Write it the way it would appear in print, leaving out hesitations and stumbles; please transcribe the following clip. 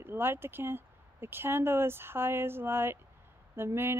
Light the candle is high as light, the moon.